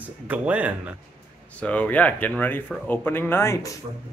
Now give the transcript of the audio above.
Glenn. So yeah, getting ready for opening night.